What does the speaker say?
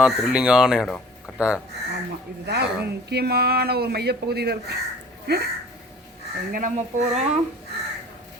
த்ரில்லிங்கான இடம் கரெக்டாக. ஆமாம், இதுதான் ரொம்ப முக்கியமான ஒரு மையப்பகுதியில் இருக்கு. எங்கே நம்ம போகிறோம்?